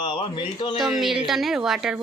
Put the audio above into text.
তো মিল্টনের ওয়াটার।